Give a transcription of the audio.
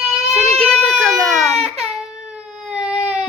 Seninkine bakalım.